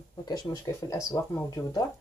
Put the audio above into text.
ما كاش مشكل، في الأسواق موجودة.